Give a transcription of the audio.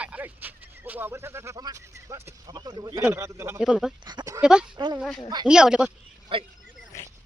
Yapma. Yapma. Niye olacak o?